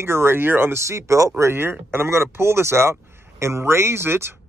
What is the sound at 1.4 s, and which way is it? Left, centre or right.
Speech, right.